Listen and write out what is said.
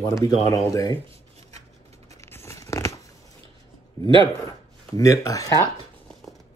Want to be gone all day. Never knit a hat.